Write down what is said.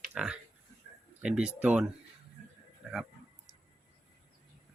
เป็น Bridgestone นะครับ